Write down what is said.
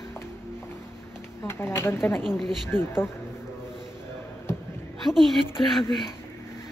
Papalaban ka ng English dito. Ang init, grabe.